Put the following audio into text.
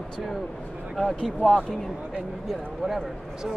to keep walking and you know, whatever. So.